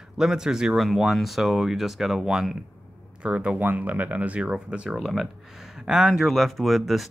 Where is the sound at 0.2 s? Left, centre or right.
Centre.